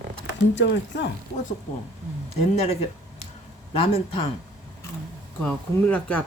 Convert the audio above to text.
진짜 맛있어. 꼬속고. 옛날에 그 라면탕 그 국민학교.